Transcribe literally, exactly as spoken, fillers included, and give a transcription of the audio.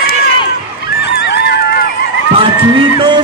Pachuito.